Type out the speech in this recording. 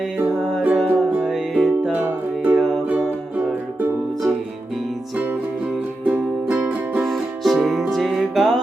হারায় তাই আবার খুঁজি নিজে। সে যে।